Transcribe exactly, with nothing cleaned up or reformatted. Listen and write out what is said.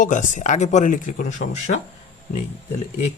আছে, আগে পরে লিখলে কোনো সমস্যা নেই। তাহলে এ।